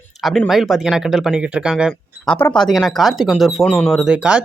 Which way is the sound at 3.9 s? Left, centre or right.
Centre.